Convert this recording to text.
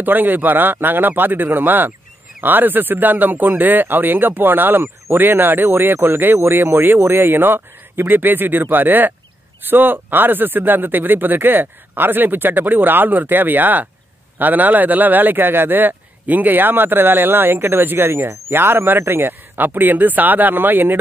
தொடங்கி வைப்பாராம். நாங்க என்ன பார்த்துட்டு இருக்கணுமா? RSS சித்தாந்தம் கொண்டு அவர் எங்க போனாலும் ஒரே நாடு, ஒரே கொள்கை, ஒரே மொழி, ஒரே இனம் இப்படியே பேசிக்கிட்டு இருப்பாரு. ஸோ RSS சித்தாந்தத்தை விதைப்பதற்கு அரசியலமைப்பு சட்டப்படி ஒரு ஆளுநர் தேவையா? அதனால இதெல்லாம் வேலைக்காகாது. இங்க ஏமாத்துற வேலையெல்லாம் என்கிட்ட வச்சுக்காதீங்க, யாரை மிரட்டுறீங்க அப்படி என்று சாதாரணமாக என்னிடம்.